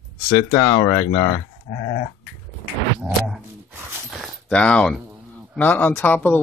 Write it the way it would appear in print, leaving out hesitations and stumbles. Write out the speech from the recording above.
Sit down, Ragnarr. Down. Not on top of the